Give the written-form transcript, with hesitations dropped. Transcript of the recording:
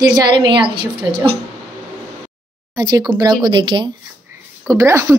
दिल चाह रहे मैं आगे शिफ्ट हो जाऊँ। अच्छा कुबरा को देखें, कुबरा।